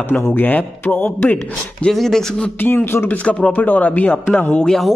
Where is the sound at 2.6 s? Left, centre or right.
Left.